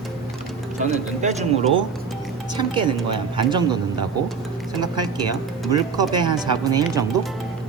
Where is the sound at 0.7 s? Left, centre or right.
Centre.